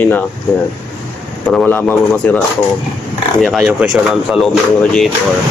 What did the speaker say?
Na. Yan. Para malaman mo masira to. Hindi kayang pressure sa loob ng radiator.